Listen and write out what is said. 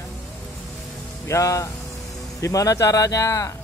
Ya, gimana caranya?